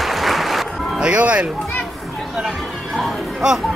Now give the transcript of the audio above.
Ay, ikaw, Kyle. Oh.